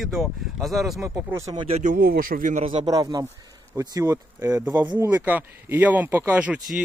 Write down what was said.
Відео. А зараз ми попросимо дядю Вову, щоб він розібрав нам оці от два вулика. І я вам покажу ці.